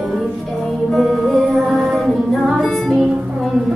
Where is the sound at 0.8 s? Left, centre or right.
Centre.